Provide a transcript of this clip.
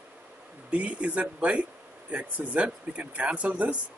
Dz by xz. We can cancel this.